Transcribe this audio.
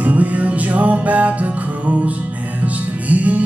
He will jump out the crow's nest and he.